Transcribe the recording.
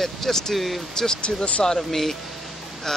Just to the side of me.